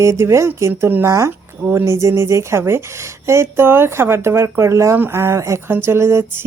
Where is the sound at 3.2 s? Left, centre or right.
Right.